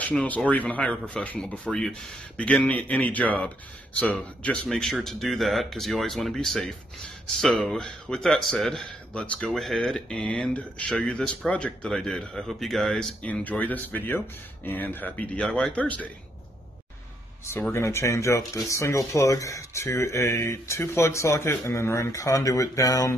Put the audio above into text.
Professionals or even hire a professional before you begin any job. So just make sure to do that because you always want to be safe. So with that said, let's go ahead and show you this project that I did. I hope you guys enjoy this video and happy DIY Thursday. So we're going to change out this single plug to a two plug socket and then run conduit down.